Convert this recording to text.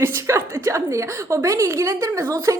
Çıkartacağım ne ya? O beni ilgilendirmez. O senin.